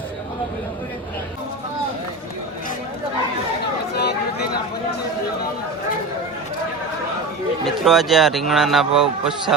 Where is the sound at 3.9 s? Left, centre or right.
Left.